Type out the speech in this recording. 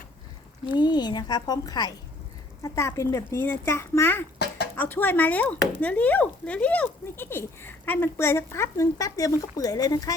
นี่นะคะ พร้อมไข่ หน้าตาเป็นแบบนี้นะจ๊ะ มา เอาถ้วยมาเร็วเร็วเร็วเร็วๆนี่ ให้มันเปื่อยสักพักหนึ่งแป๊บเดียวมันก็เปื่อยเลยนะคะ